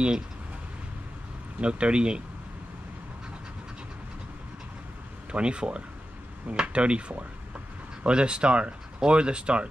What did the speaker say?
8. No, 38. 24. We need 34. Or the star. Or the star.